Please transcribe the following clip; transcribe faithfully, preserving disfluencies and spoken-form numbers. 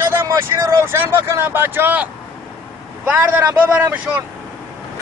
شدم ماشین روشن بکنم، بچه ها وردارم ببرمشون.